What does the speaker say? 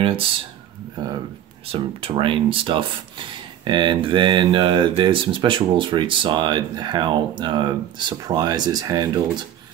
Units, some terrain stuff, and then there's some special rules for each side, how surprise is handled.